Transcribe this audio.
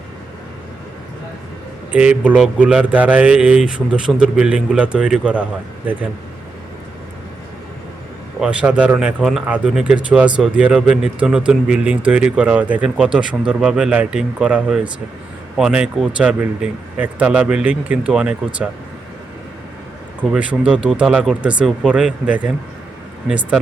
এই ব্লকগুলার দ্বারাই এই সুন্দর সুন্দর বিল্ডিংগুলা তৈরি করা হয়। দেখেন অসাধারণ, এখন আধুনিকের ছোঁয়া সৌদি আরবের নিত্য নতুন বিল্ডিং তৈরি করা হয়। দেখেন কত সুন্দরভাবে লাইটিং করা হয়েছে। অনেক উঁচা বিল্ডিং, একতলা বিল্ডিং কিন্তু অনেক উঁচা, খুবই সুন্দর। দোতলা করতেছে উপরে, দেখেন নিচতলা।